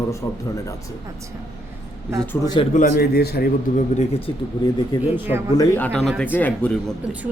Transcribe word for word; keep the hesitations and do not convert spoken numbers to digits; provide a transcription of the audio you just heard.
সব ধরনের আছে। আচ্ছা। এই যে ছোট সেটগুলো আমি এই দিয়ে সারিবদ্ধভাবে রেখেছি, একটু ঘুরিয়ে দেখিয়ে দেন। সবগুলোই আটানা থেকে এক ভরির মধ্যে।